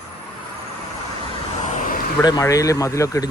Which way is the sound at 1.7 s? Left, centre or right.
Left.